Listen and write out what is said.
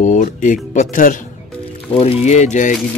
और एक पत्थर, और ये जाएगी।